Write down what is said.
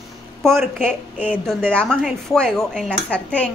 Porque donde da más el fuego en la sartén.